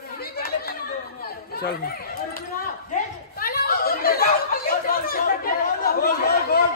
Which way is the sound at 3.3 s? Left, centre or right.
Left.